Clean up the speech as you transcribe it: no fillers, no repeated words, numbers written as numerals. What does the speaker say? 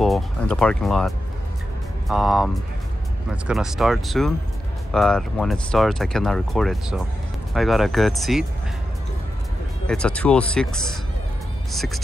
In the parking lot. It's gonna start soon, but when it starts, I cannot record it. So I got a good seat. It's a 206 16.